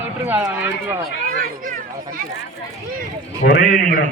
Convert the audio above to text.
ஒரே நிமிடம்.